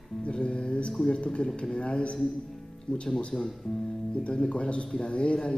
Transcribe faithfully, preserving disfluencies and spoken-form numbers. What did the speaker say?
He descubierto que lo que me da es mucha emoción. Entonces me coge la suspiradera.